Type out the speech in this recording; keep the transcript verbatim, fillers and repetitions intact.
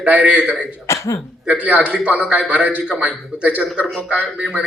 डायऱ्या येत राहायच्या, त्यातली आदली पानं काय भरायची का माहिती नाही. मग त्याच्यानंतर मग काय मे महिन्यात.